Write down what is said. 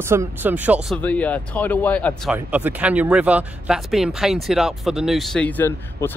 Some shots of the tidal wave, sorry, of the Canyon River. That's being painted up for the new season. We'll